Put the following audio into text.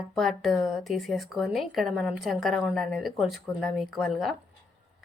Part తీసేసుకొని ఇక్కడ మనం చంక రౌండ్ అనేది కొలుచుకుందాం ఈక్వల్గా.